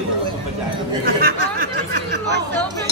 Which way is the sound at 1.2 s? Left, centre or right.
Right.